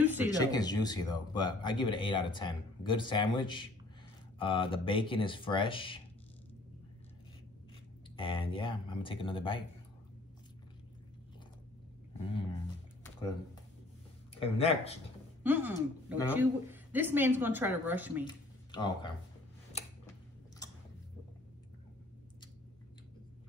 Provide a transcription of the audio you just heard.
The chicken's juicy though, but I give it an 8 out of 10. Good sandwich. The bacon is fresh. And yeah, I'm gonna take another bite. Good. Okay, next. Mm-mm. Don't you? This man's gonna try to rush me. Oh, okay.